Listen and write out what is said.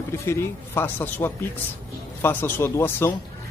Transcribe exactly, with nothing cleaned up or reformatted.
Preferir, faça a sua Pix, faça a sua doação.